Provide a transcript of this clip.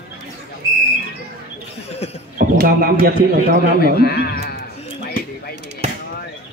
Cao nam Việt thì là cao nam lớn.